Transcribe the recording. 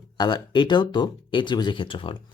আবার এটাও তো এই ত্রিভুজের ক্ষেত্রফল।